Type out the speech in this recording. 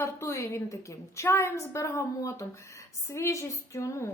Стартує він таким чаєм з бергамотом, свіжістю. Ну,